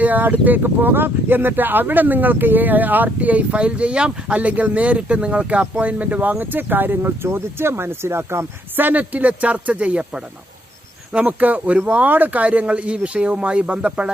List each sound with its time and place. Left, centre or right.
0.0 s speech: right
8.7 s speech: right